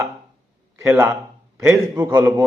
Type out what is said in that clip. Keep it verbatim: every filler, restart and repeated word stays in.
khela, Facebook holobo.